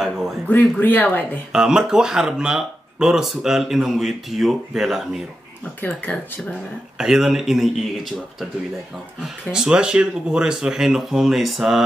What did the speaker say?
Waay. Guri guryaa waay dheh. Marka waxaan rabnaa dhowra su-aal inaan weydiiyo Beela Amiiro. Okay, waa kaada jawaabaa. Ayadana inay iiga jawaabto hadduu Ilaahay rabo. Okay. Su-aasheeda ugu horeysa waxay noqonaysaa.